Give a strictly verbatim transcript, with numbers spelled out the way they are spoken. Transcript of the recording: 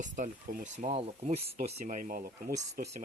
Вдосталь, комусь мало, комусь сто сімей мало, комусь сто сімей.